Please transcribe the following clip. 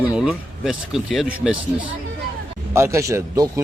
Olur ve sıkıntıya düşmezsiniz. Arkadaşlar 9.